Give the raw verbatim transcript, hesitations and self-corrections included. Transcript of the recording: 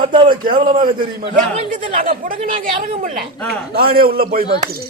பார்த்தா அவளை கேவலமாக தெரியுமா? இறங்குது, நாங்க புடுங்க, நாங்க இறங்க முடியல. நானே உள்ள போய் பார்க்கிறேன்.